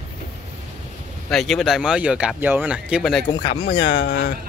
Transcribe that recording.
Đây chiếc bên đây mới vừa cạp vô nữa nè, chiếc bên đây cũng khẩm đó nha.